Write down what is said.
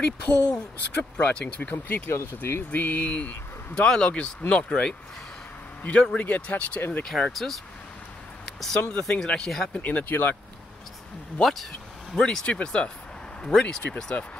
Pretty poor script writing, to be completely honest with you. The dialogue is not great. You don't really get attached to any of the characters. Some of the things that actually happen in it, you're like, what? Really stupid stuff. Really stupid stuff.